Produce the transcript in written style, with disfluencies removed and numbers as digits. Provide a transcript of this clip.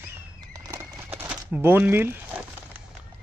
Bone meal.